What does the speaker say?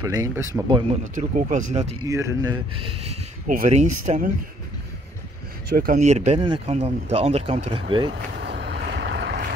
Lijnbus. Maar bon, je moet natuurlijk ook wel zien dat die uren overeenstemmen. Zo, ik kan hier binnen, ik kan dan de andere kant terug buiten.